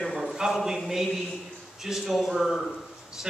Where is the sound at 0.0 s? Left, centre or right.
Centre.